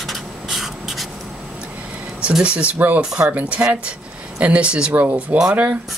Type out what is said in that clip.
So this is row of carbon tet, and this is row of water.